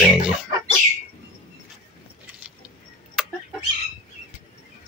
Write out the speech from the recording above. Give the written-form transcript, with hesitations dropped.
हैं जी।